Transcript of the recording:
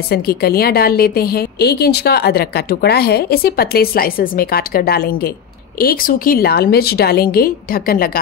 लहसुन की कलियां डाल लेते हैं। 1 इंच का अदरक का टुकड़ा है, इसे पतले स्लाइसेस में काट कर डालेंगे। एक सूखी लाल मिर्च डालेंगे, ढक्कन लगा।